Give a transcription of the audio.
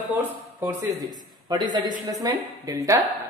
Force? Force is this. What is the displacement? Delta.